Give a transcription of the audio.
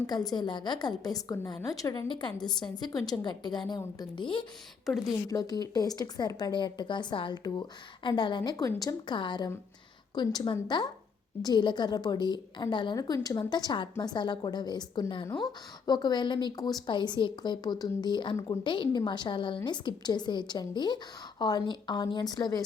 కలిసేలాగా కలిపేసుకున్నాను. చూడండి, కన్సిస్టెన్సీ కొంచెం గట్టిగానే ఉంటుంది. ఇప్పుడు దీంట్లోకి టేస్ట్కి సరిపడేట్టుగా సాల్టు అండ్ అలానే కొంచెం కారం, కొంచెమంతా జీలకర్ర పొడి అండ్ అలానే కొంచెం అంతా చాట్ మసాలా కూడా వేసుకున్నాను. ఒకవేళ మీకు స్పైసీ ఎక్కువైపోతుంది అనుకుంటే ఇన్ని మసాలాలని స్కిప్ చేసేయచ్చండి. ఆనియన్స్లో.